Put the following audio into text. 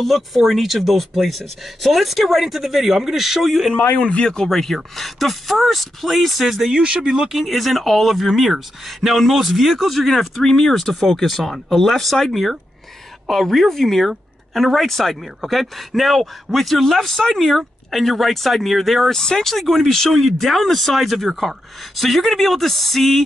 Look for in each of those places. So let's get right into the video. I'm going to show you in my own vehicle right here. The first places that you should be looking is in all of your mirrors. Now in most vehicles, you're going to have three mirrors to focus on: a left side mirror, a rear view mirror, and a right side mirror, okay? Now with your left side mirror and your right side mirror, they are essentially going to be showing you down the sides of your car. So you're going to be able to see